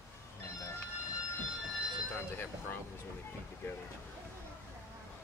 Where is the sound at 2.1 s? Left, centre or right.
Left.